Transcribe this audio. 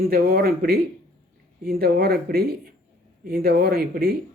இந்த ஓரம் இப்படி, இந்த ஓரம் இப்படி, இந்த ஓரம் இப்படி.